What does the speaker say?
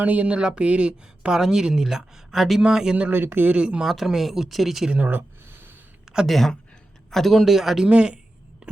എന്നുള്ള പേര് പറഞ്ഞിരുന്നില്ല. അടിമ എന്നുള്ളൊരു പേര് മാത്രമേ ഉച്ചരിച്ചിരുന്നുള്ളൂ അദ്ദേഹം. അതുകൊണ്ട് അടിമ.